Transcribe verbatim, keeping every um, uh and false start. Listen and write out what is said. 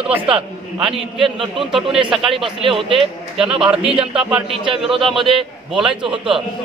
बसतात आणि इतके नटून थटून हे सकाळी बसले होते, त्यांना भारतीय जनता पार्टीच्या विरोधामध्ये बोलायचं होतं.